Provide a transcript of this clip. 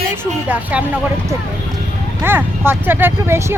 সুবিধা শ্যামনগরের থেকে। হ্যাঁ, খরচাটা একটু বেশি।